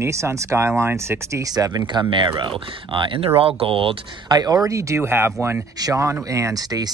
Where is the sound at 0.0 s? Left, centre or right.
Right.